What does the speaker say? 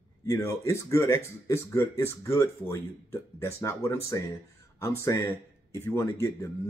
You know, it's good. It's good. It's good for you. That's not what I'm saying. I'm saying if you want to get the